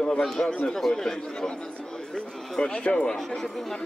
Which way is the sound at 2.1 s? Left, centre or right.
Left.